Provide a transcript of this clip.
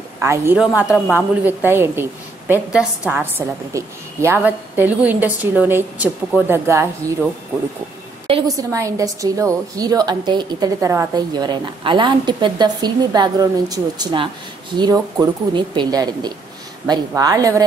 ఆ హీరో మాత్రం మామూలు వ్యక్తి ఏంటి, పెద్ద స్టార్ సెలబ్రిటీ, యావత్ తెలుగు ఇండస్ట్రీలోనే చెప్పుకోదగ్గ హీరో కొడుకు. తెలుగు సినిమా ఇండస్ట్రీలో హీరో అంటే ఇతడి తర్వాత ఎవరైనా. అలాంటి పెద్ద ఫిల్మీ బ్యాక్గ్రౌండ్ నుంచి వచ్చిన హీరో కొడుకుని పెళ్లాడింది. మరి వాళ్ళెవరైనా?